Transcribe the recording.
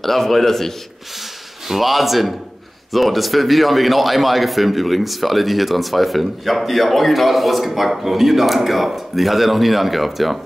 Da freut er sich. Wahnsinn. So, das Video haben wir genau einmal gefilmt übrigens, für alle, die hier dran zweifeln. Ich habe die ja original ausgepackt, noch nie in der Hand gehabt. Die hat er noch nie in der Hand gehabt, ja.